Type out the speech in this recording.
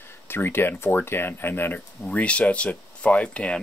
310, 410, and then it resets at 510.